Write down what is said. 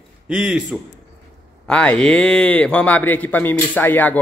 Isso. Aê, vamos abrir aqui pra Mimi sair agora.